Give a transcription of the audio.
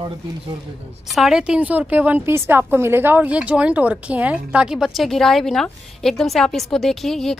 350 रुपये का। 350 रुपये वन पीस पे आपको मिलेगा। और ये जॉइंट हो रखी हैं ताकि बच्चे गिराए बिना एकदम से। आप इसको देखिए, ये।